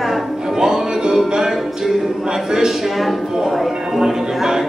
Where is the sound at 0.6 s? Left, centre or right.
Right.